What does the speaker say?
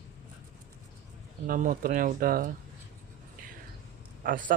Karena motornya udah asap.